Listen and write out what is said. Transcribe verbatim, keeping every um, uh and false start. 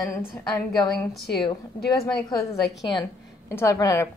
And I'm going to do as many clothes as I can until I've run out of